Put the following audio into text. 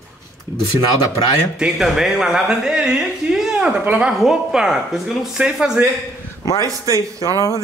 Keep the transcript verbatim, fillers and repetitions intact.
Do final da praia. Tem também uma lavanderia aqui, ó. Dá pra lavar roupa. Coisa que eu não sei fazer. Mas tem, tem uma lavanderia.